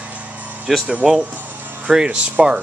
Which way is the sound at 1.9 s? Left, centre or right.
Centre.